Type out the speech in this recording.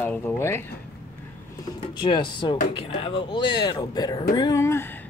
Out of the way, just so we can have a little bit of room.